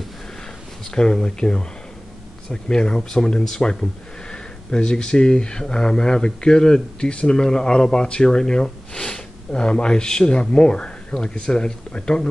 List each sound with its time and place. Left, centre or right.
0.8 s speech: centre